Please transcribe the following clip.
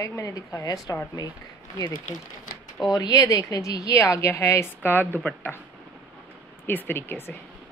मैंने दिखाया है स्टार्ट में एक, ये देखें और ये देख लें जी, ये आ गया है इसका दुपट्टा इस तरीके से।